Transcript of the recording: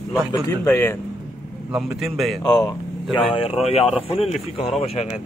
لمبتين بيان. لمبتين بيان. يعرفوني اللي فيه كهرباء شغالة.